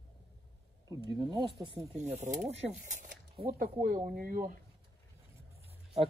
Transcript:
Тут 90 сантиметров. В общем, вот такое у нее.